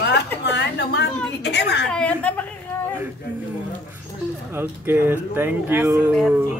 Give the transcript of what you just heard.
Main udah mati. Mati. Kayak pakai kain. Oke, thank you.